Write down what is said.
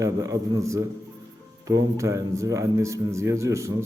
Adınızı, doğum tarihinizi ve anne isminizi yazıyorsunuz.